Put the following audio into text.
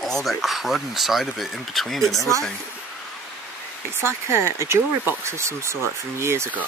All that crud inside of it, in between and everything. It's like a jewellery box of some sort from years ago.